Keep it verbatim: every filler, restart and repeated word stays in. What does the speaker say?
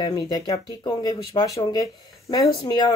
उम्मीद है कि आप ठीक होंगे, खुशबाश होंगे। मैं हूँ समिया।